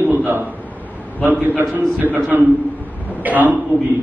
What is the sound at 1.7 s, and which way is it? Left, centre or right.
A man's voice, right.